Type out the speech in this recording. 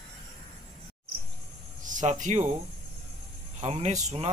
साथियों, हमने सुना।